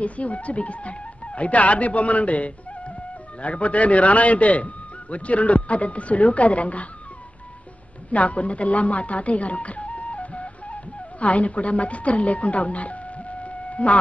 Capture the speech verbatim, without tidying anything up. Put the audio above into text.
చేసి ఉచ్చు బిగిస్తాడు. అయితే ఆర్ని పొమ్మనండి, లేకపోతే నీ రానా ఏంటే వచ్చి రెండు. అదంత సులువు కాదు రంగా. నాకున్నదల్లా మా తాతయ్య గారు ఒక్కరు. ఆయన కూడా మతిస్థిరం లేకుండా ఉన్నారు. మా